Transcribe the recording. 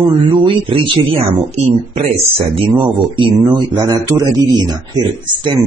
Con Lui riceviamo impressa di nuovo in noi la natura divina per stendere